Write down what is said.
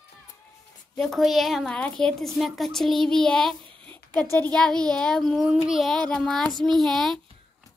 देखो ये हमारा खेत, इसमें कचली भी है, कचरिया भी है, मूंग भी है, रमास भी है।